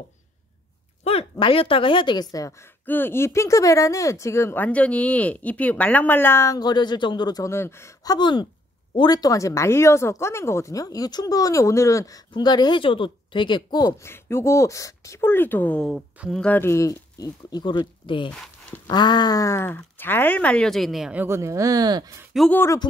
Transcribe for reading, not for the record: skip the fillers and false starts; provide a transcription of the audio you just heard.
헐, 말렸다가 해야 되겠어요. 이 핑크베라는 지금 완전히 잎이 말랑말랑 거려질 정도로 저는 화분 오랫동안 지금 말려서 꺼낸 거거든요. 이거 충분히 오늘은 분갈이 해줘도 되겠고, 요거 티볼리도 분갈이 이거를 네. 아, 잘 말려져 있네요. 요거는 요거를.